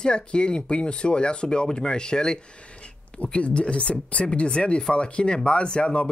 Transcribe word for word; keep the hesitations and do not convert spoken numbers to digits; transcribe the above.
E aqui ele imprime o seu olhar sobre a obra de Mary Shelley, o que sempre dizendo, e fala aqui, né, baseado na obra.